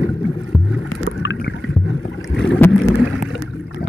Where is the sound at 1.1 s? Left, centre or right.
Left.